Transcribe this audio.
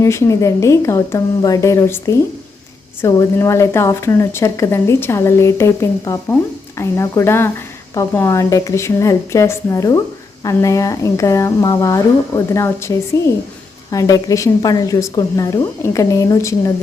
ఇదండి గౌతమ్ బర్త్డే రోజుది. సో వదిన వాళ్ళైతే ఆఫ్టర్నూన్ వచ్చారు కదండి, చాలా లేట్ అయిపోయింది పాపం. అయినా కూడా పాపం డెకరేషన్లో హెల్ప్ చేస్తున్నారు అన్నయ్య. ఇంకా మా వారు వదిన వచ్చేసి డెకరేషన్ పనులు చూసుకుంటున్నారు. ఇంకా నేను చిన్న.